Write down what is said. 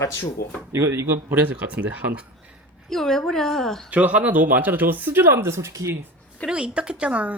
다 치우고. 이거 버려야 될 것 같은데 하나. 이걸 왜 버려? 저 하나 너무 많잖아. 저거 쓰지도 않는데 솔직히. 그리고 입덕했잖아.